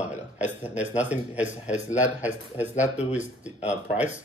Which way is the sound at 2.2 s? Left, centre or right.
Centre.